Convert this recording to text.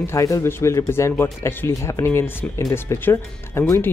Title, which will represent what's actually happening in this picture. I'm going to